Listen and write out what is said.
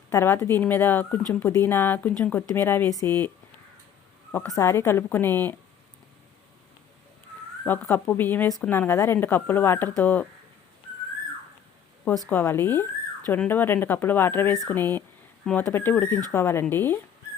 తర్వాత దీని మీద కొంచెం పుదీనా, కొంచెం కొత్తిమీర వేసి ఒకసారి కలుపుకుని ఒక కప్పు బియ్యం వేసుకున్నాను కదా, 2 కప్పులు వాటర్తో పోసుకోవాలి. చూడండి, 2 కప్పులు వాటర్ వేసుకుని మూత పెట్టి ఉడికించుకోవాలండి.